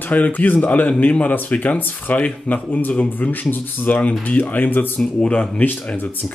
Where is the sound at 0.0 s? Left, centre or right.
Left.